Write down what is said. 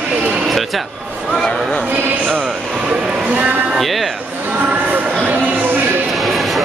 Is that a tap? I don't know. Yeah.